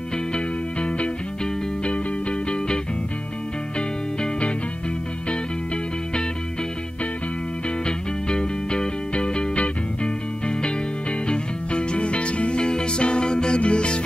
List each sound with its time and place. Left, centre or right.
0.3 s music: left
4.2 s music: left
7.6 s music: left